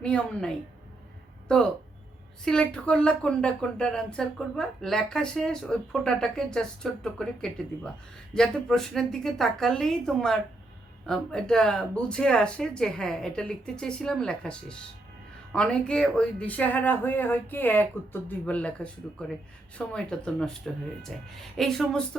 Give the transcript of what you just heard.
নিয়ম নাই। তো সিলেক্ট করলা কোনটা কোনটার আনসার করবা, লেখা শেষ, ওই ফোঁটাটাকে জাস্ট ছোট্ট করে কেটে দিবা, যাতে প্রশ্নের দিকে তাকালেই তোমার এটা বুঝে আসে যে হ্যাঁ, এটা লিখতে চেয়েছিলাম, লেখা শেষ। অনেকে ওই দিশেহারা হয়ে হয় কি এক উত্তর দুইবার লেখা শুরু করে, সময়টা তো নষ্ট হয়ে যায়। এই সমস্ত।